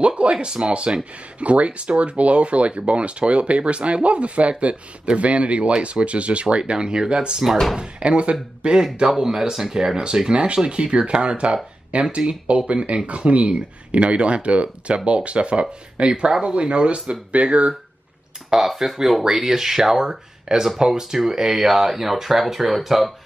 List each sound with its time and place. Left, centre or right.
0.0 s speech: right
1.4 s speech: right
6.6 s speech: right
8.0 s speech: right
9.1 s speech: centre; by 17.2 s right
17.3 s speech: right
18.5 s speech: centre